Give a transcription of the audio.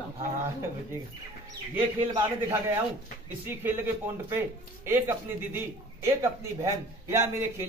हाँ, ये खेल बाद में दिखा गया हूँ। इसी खेल के पॉइंट पे एक अपनी दीदी, एक अपनी बहन या मेरे खेल।